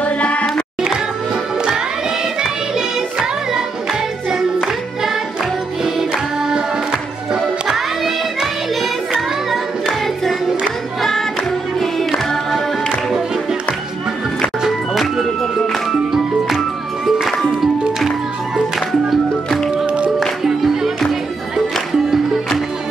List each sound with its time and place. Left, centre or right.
0.0 s music: left
2.7 s music: centre
7.6 s music: centre
9.5 s music: centre
14.7 s music: centre
20.4 s music: centre
21.9 s music: centre